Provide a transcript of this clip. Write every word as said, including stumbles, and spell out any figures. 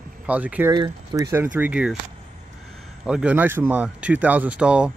Posi carrier, three seventy-three gears. I'll go nice with my two thousand stall.